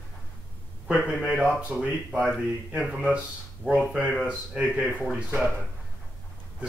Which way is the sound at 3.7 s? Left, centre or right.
Centre.